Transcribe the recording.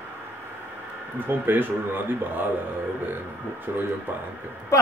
In compenso lui non ha Dybala, va bene, ce l'ho io in panca.